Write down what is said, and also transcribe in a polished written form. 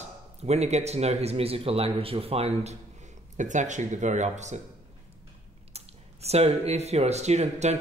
When you get to know his musical language, you'll find it's actually the very opposite. So if you're a student, don't